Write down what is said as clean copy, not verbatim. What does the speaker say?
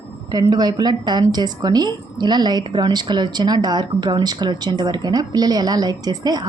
రెండు వైపులా టర్న్ చేసుకొని ఇలా light brownish colour వచ్చినా dark brownish colour వచ్చేంత వరకైనా పిల్లలు ఎలా లైక్ చేస్తే.